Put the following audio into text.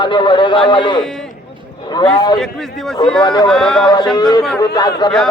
आणि 20-21 दिवसीय हा शंकरपट या.